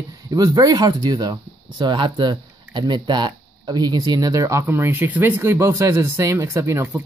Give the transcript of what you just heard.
It was very hard to do though, so I have to admit that. You can see another aquamarine streak. So basically both sides are the same, except, you know, flip.